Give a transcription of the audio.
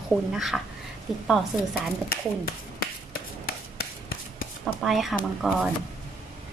คุณนะคะ ติดต่อสื่อสารกับคุณ ต่อไปค่ะมังกร